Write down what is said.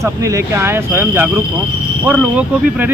अपनी लेके आए, स्वयं जागरूक हों और लोगों को भी प्रेरित।